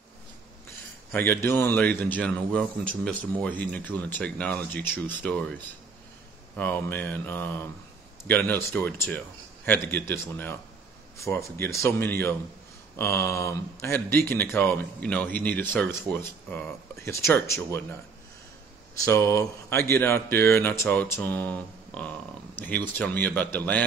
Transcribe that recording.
How you doing, ladies and gentlemen? Welcome to Mr. Moore Heating and Cooling Technology True Stories. Oh man, got another story to tell. Had to get this one out before I forget it. So many of them. I had a deacon that called me. You know, he needed service for his church or whatnot. So I get out there and I talk to him. He was telling me about the